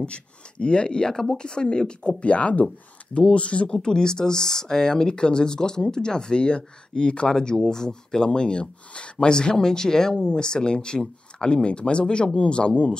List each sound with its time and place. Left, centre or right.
0.0 s speech: left; by 1.4 s centre
1.4 s speech: left
3.7 s speech: left